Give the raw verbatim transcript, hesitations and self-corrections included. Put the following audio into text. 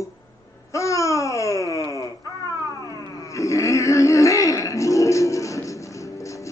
Ah.